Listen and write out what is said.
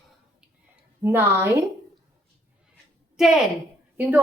9, 10। কিন্তু।